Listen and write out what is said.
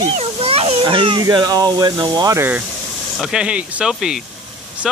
You got all wet in the water. Okay, hey, Sophie.